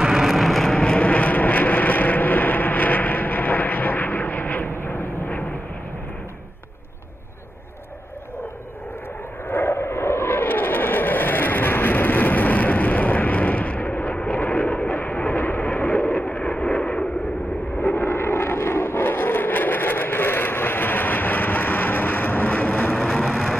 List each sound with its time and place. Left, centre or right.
0.0 s vehicle: centre
0.7 s vehicle: left
9.5 s vehicle: left
9.8 s vehicle: left
16.3 s vehicle: left
17.8 s vehicle: left